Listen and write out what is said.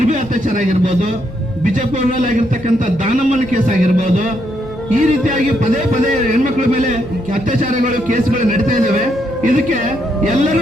ಅತ್ಯಾಚಾರ ಆಗಿರ್ಬೋದು, ಬಿಜಾಪುರದಲ್ಲಿ ಆಗಿರ್ತಕ್ಕಂಥ ದಾನಮ್ಮನ ಕೇಸ್ ಆಗಿರ್ಬೋದು, ಈ ರೀತಿಯಾಗಿ ಪದೇ ಪದೇ ಹೆಣ್ಮಕ್ಳ ಮೇಲೆ ಅತ್ಯಾಚಾರಗಳು, ಕೇಸ್ಗಳು ನಡೀತಾ ಇದ್ದಾವೆ. ಇದಕ್ಕೆ ಎಲ್ಲರೂ.